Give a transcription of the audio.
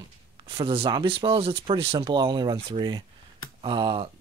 For the zombie spells, it's pretty simple. I only run 3.